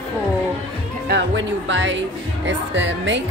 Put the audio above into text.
For when you buy a makeup.